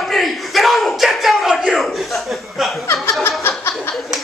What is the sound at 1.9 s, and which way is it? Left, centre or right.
Chuckle, centre.